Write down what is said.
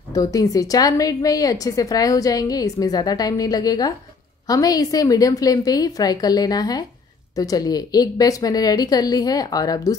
तो 3 से 4 मिनट में ये अच्छे से फ्राई हो जाएंगे, इसमें ज़्यादा टाइम नहीं लगेगा। हमें इसे मीडियम फ्लेम पे ही फ्राई कर लेना है। तो चलिए एक बैच मैंने रेडी कर ली है और अब दूसरी।